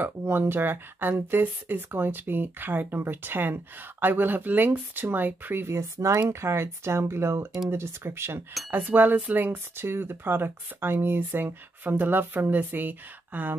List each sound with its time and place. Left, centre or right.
0.0 s speech: right